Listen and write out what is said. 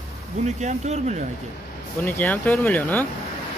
Buniki ham 4 million, aka. Buniki ham 4 million, ha?